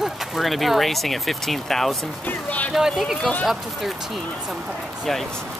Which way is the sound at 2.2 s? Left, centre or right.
Left.